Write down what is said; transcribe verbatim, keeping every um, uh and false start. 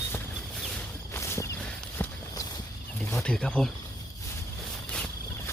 อันนี้พอถือครับผม